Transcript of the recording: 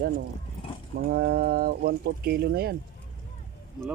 Yan oh. Mga 1/4 kilo na yan.